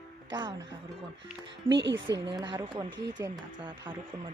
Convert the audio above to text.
9 นะคะทุกคน มีอีกสิ่งหนึ่งนะคะ ทุกคนที่เจนอยากจะพาทุกคนมา